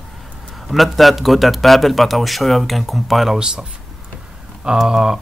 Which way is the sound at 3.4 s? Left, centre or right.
Centre.